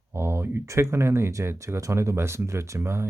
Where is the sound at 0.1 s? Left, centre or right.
Right.